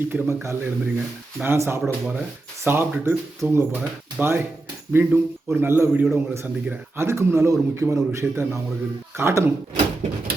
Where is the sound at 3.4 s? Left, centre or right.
Right.